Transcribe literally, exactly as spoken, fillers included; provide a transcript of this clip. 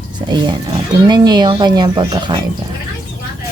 So, ayan. Oh, tingnan nyo yung kanyang pagkakaiba.